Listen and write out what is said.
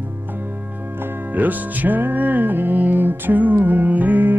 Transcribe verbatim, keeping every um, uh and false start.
Is chained to me.